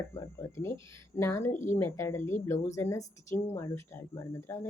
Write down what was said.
ಮಾಡ್ಕೊಳ್ತೀನಿ. ನಾನು ಈ ಮೆಥಡಲ್ಲಿ ಬ್ಲೌಸನ್ನು ಸ್ಟಿಚಿಂಗ್ ಮಾಡೋಕೆ ಸ್ಟಾರ್ಟ್ ಮಾಡಿದ ನಂತರ.